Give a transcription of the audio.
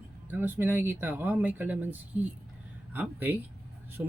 Tapos may nakikita ako, may kalamansi. Ah, okay. So,